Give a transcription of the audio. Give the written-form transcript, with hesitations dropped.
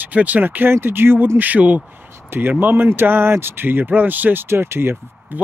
If it's an account that you wouldn't show to your mum and dad, to your brother and sister, to your